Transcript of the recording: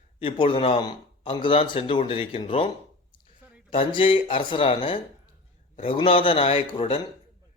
இப்பொழுது நாம் அங்குதான் சென்று கொண்டிருக்கின்றோம். தஞ்சை அரசரான ரகுநாத நாயக்கருடன்